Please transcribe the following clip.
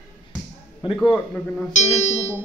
Marico, lo que no sé es si me puedo.